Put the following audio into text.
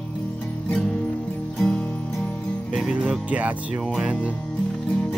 Baby, look out your window.